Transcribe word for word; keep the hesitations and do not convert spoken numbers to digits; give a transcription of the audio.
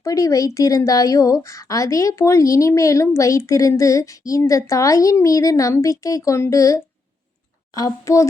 எப்படி வைத்திருந்தாயோ அதேபோல் இனிமேலும் வைத்திருந்து இந்த தாயின் மீது நம்பிக்கை கொண்டு. அப்போது.